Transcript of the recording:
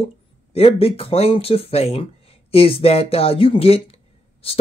Their big claim to fame is that you can get